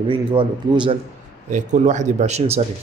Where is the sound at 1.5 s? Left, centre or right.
Right.